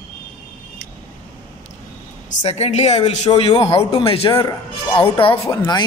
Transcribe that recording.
Secondly, I will show you how to measure out of 9